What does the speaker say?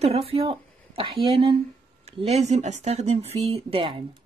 الرافية أحيانا لازم استخدم فيه داعم.